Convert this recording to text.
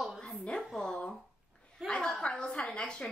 A nipple? Yeah. I thought Carlos had an extra